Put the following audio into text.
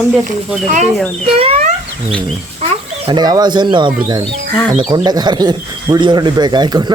கொண்டே தூக்கி போட்டு வந்து. அன்னைக்கு அவ சொன்னோம் அப்படிதான், அந்த கொண்டைக்காரன் வீடியோ போய் காய்க்கணும்.